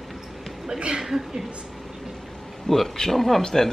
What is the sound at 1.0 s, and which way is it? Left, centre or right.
Speech, centre.